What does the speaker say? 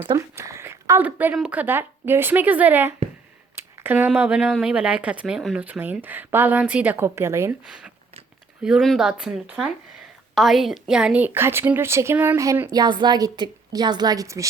Aldım. Aldıklarım bu kadar. Görüşmek üzere. Kanalıma abone olmayı ve like atmayı unutmayın. Bağlantıyı da kopyalayın. Yorum da atın lütfen. Ay, yani kaç gündür çekemiyorum. Hem yazlığa gittik, yazlığa gitmiştim.